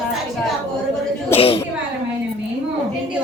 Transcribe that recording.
సాక్షిగా కోరుకొనుచు. వారమైన మేము.